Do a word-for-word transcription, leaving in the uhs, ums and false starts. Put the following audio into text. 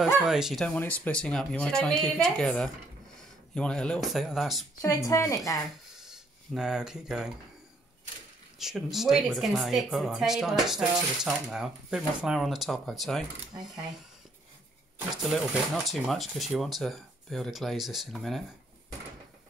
Both ways. You don't want it splitting up. You want to try and keep it, it together. You want it a little thick. That's. Should I turn it now? No, keep going. It shouldn't stick with the flour you put on. It's starting to stick to the top now. A bit more flour on the top, I'd say. Okay. Just a little bit, not too much, because you want to be able to glaze this in a minute.